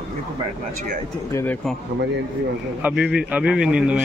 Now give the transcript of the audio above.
मेरे को बैठना चाहिए I think. ये देखो हमारी एंट्री अभी भी नींद में।